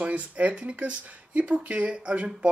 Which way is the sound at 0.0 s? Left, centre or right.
Right.